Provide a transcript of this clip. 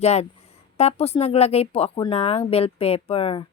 Tapos naglagay po ako ng bell pepper.